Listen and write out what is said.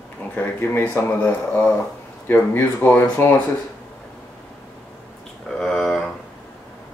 Okay, give me some of the your musical influences.